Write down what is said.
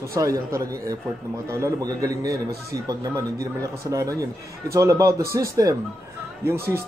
So sayang talaga yung effort ng mga tao. Lalo magagaling na yan, eh, masisipag naman, hindi naman nila kasalanan yun. It's all about the system. Yung system.